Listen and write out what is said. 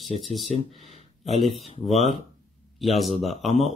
Seçilsin. Əlif var yazıda, amma